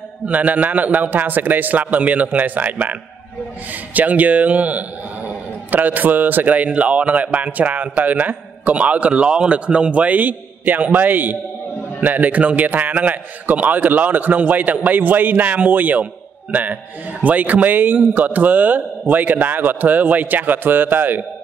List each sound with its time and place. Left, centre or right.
0.3 s a man's voice: right
17.2 s a man's voice: right